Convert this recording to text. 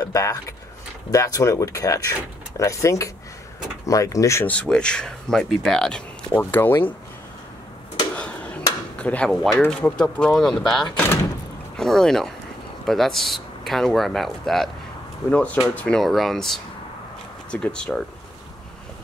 Back, that's when it would catch. And I think my ignition switch might be bad or going. Could have a wire hooked up wrong on the back. I don't really know, but that's kind of where I'm at with that. We know it starts, we know it runs. It's a good start.